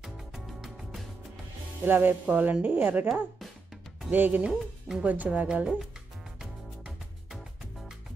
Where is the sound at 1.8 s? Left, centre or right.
Right.